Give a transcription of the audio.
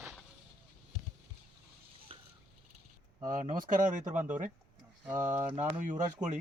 ನಮಸ್ಕಾರ ರೈತರ ಬಾಂಧವ್ರೆ, ನಾನು ಯುವರಾಜ್ ಕೋಳಿ.